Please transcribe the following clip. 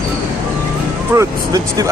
Fruits, vegetable.